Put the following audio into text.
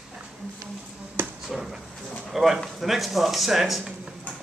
Sorry about that. All right, the next part said.